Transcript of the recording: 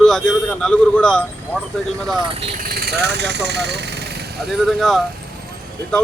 అదేవిధంగా నలుగురు కూడా మోటార్ సైకిల్ మీద ప్రయాణం చేస్తూ ఉన్నారు. అదేవిధంగా వితౌట్